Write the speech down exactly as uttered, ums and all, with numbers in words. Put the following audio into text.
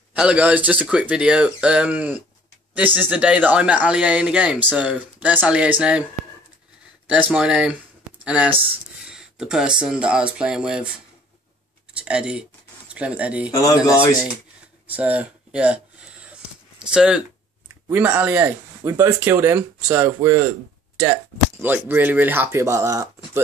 Hello guys, just a quick video. Um, this is the day that I met Ali A in the game. So that's Ali A's name, that's my name, and that's the person that I was playing with, Eddie. I was playing with Eddie. Hello guys. So yeah. So we met Ali A. We both killed him, so we're de- like really really happy about that. But